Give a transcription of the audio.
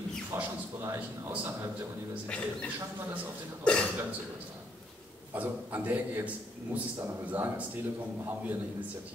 Forschungsbereichen außerhalb der Universität. Wie schaffen wir das auf den Web zu übertragen? Also an der Ecke jetzt muss ich es dann nochmal sagen, als Telekom haben wir eine Initiative.